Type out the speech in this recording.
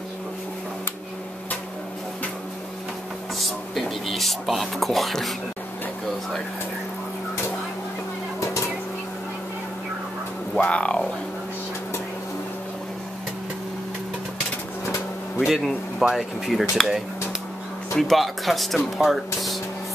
Spibbity popcorn. It goes like that. Wow. We didn't buy a computer today. We bought custom parts.